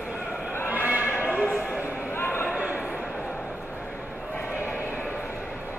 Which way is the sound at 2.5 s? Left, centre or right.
Right.